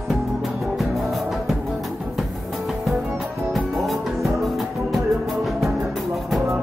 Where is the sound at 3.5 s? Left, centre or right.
Centre.